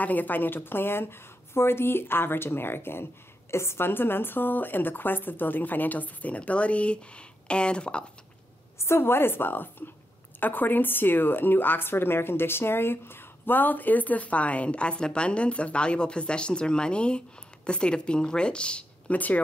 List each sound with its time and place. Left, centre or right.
0.0 s a woman's voice: left; by 8.0 s centre
8.7 s a woman's voice: left
19.1 s a woman's voice: left